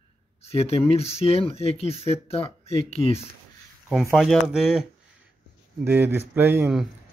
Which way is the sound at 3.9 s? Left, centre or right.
Centre.